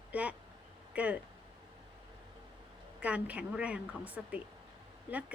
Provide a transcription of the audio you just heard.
และเกิด การแข็งแรงของสติ และ